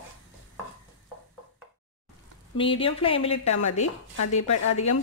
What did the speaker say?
Medium ഫ്ലെയിമിലിട്ടാൽ മതി, അധികം.